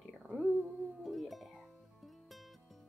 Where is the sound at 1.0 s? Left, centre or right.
Centre.